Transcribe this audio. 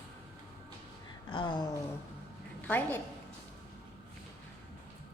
Toilet.